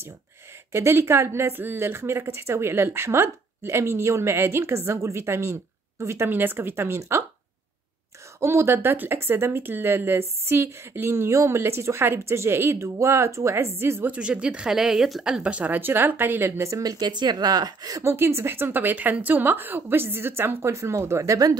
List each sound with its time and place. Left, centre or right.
0.7 s a woman's voice: right
6.3 s speech: right
8.4 s a woman's voice: right
14.0 s speech: right; by 15.2 s centre
15.4 s speech: right
17.5 s speech: right
18.0 s speech: right